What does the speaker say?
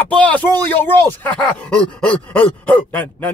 Boss, roll your rolls.